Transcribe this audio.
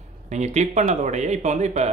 நீங்கள் கிளிக் பண்ணதோடைய இப்போ வந்து இப்போ